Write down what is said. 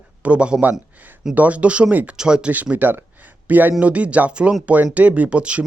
প্রবাহমান 10.36 মিটার। পিয়াইন নদী জাফলং পয়েন্টে বিপদসীমা।